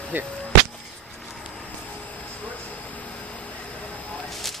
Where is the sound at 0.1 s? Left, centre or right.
Right.